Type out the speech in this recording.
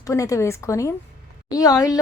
Spoon అయితే వేసుకొని ఈ ఆయిల్లో.